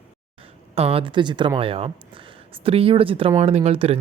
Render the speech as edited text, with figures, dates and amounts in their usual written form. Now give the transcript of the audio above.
ആദ്യത്തെ ചിത്രമായ സ്ത്രീയുടെ ചിത്രമാണ് നിങ്ങൾ.